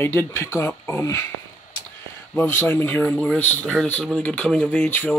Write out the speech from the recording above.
I did pick up Love, Simon here on Blu-ray. I heard this is a really good coming-of-age film.